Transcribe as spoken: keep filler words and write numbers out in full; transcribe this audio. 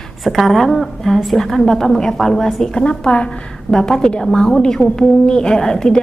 Sekarang eh, silahkan Bapak mengevaluasi kenapa Bapak tidak mau dihubungi, eh, tidak.